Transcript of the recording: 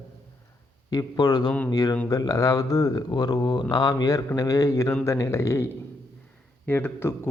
இப்பொழுதும் இருங்கள். அதாவது நாம் ஏற்கனவே இருந்த நிலையை எடுத்து.